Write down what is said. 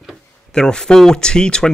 There are 4 T20